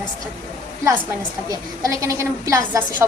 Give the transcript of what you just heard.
থাকে, plus minus থাকে। তাহলে এখানে এখানে প্লাস যাচ্ছে সব।